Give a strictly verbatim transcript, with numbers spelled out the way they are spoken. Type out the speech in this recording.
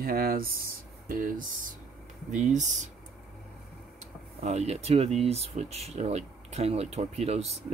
Has is these. Uh, you get two of these, which are like kind of like torpedoes.